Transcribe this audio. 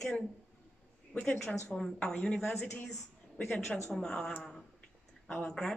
can transform our universities, we can transform our.